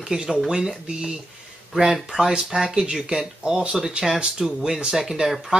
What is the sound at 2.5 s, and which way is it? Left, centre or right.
Speech, right.